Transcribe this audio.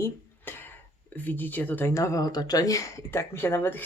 Widzicie tutaj nowe otoczenie i tak mi się nawet